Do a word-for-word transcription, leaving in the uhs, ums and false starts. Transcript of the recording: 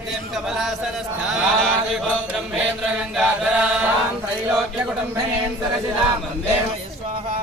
కమలాసనస్థాం బ్రహ్మేంద్ర గంగాధరాం త్రైలోక్య కుటుంబినీం సరసిజాం వందే. స్వాహా.